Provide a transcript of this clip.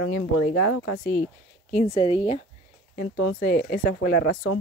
Embodegados casi 15 días. Entonces esa fue la razón.